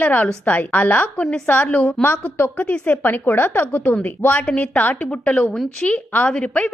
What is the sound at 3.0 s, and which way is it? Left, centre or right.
A woman's voice, left.